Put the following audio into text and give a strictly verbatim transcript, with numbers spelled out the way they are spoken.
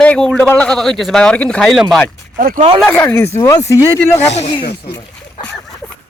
উল্টো পাল্টা কথা কইতেছে ভাই, ওর কিন্তু খাইলাম ভাই। আরে কও না কা কিছু, ও সিআইডি লোক হাতে কি?